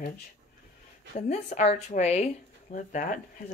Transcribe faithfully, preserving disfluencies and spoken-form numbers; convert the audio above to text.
Then this archway, love that, has